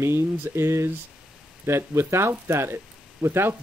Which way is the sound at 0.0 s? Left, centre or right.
Right.